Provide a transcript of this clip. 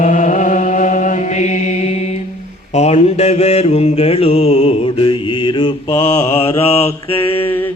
ஆமென். ஆண்டவர் உங்களோடு இருப்பாராக.